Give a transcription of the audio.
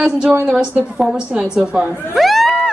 Guys enjoying the rest of the performers tonight so far?